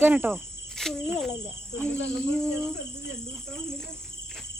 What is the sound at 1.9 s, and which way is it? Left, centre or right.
Cricket, left.